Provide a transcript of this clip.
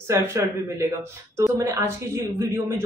Sweat shirt भी मिलेगा। तो मैंने आज की वीडियो में जो